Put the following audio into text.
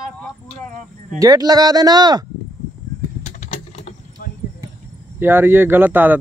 Gate लगा देना यार, ये गलत आदत।